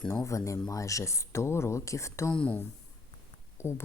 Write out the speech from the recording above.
Заснований майже 100 років тому. У